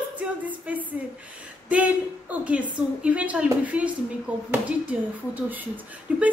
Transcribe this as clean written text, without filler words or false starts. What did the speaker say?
Tell this person. Then okay, so eventually we finished the makeup, we did the photo shoot. The person